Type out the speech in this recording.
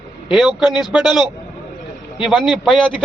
ఏ ఒక్కరిని ఇసిపెట్టను. ఇవన్నీ పై అధికారులు.